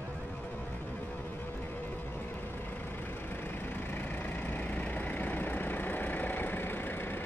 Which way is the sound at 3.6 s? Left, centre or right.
Left.